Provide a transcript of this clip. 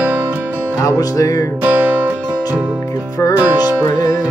I was there when you took your first breath.